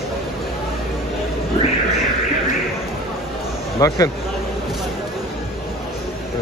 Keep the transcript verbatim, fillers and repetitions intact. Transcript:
Bakın.